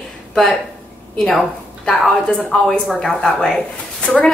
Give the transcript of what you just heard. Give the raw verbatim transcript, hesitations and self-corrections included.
But you know, that doesn't always work out that way. So we're gonna